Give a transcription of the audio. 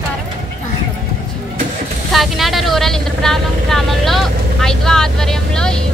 Kakinada rural Indrapalem గ్రామంలో ఐద్వా ఆధ్వర్యంలో ఈ